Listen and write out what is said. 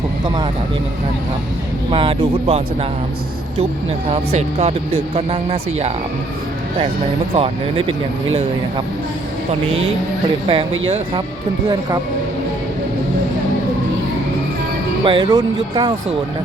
ผมก็มาแถวนี้เหมือนกันครับ มาดูฟุตบอลสนามจุ๊บนะครับ เสร็จก็ดึกๆก็นั่งหน้าสยาม แต่สมัยเมื่อก่อนเนี่ยไม่ได้เป็นอย่างนี้เลยนะครับ ตอนนี้เปลี่ยนแปลงไปเยอะครับเพื่อนๆครับ วัยรุ่นยุค 90 นะ